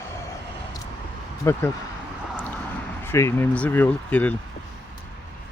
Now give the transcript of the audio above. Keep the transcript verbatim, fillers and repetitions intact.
Bakalım. Şu iğnemizi bir olup gelelim.